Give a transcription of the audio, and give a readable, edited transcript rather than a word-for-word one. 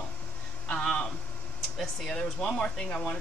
Let's see, there was one more thing I wanted.